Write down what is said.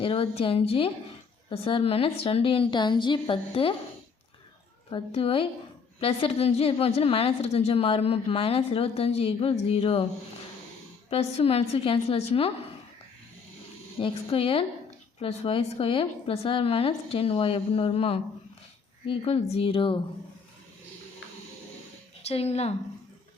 25 plus R minus ரெண்டு into அஞ்சு 10, 10 Y plus 25 இப்போ வந்துச்சுன்னா மைனஸ் 25 மாறுமா? Minus 25 equal zero. Plus மைனஸும் cancel ஆச்சுன்னா x square plus y square plus or minus 10 y அப்படின்னு வருமா? Equal zero. சரிங்களா?